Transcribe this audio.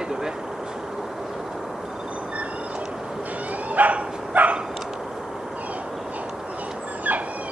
Dov'è?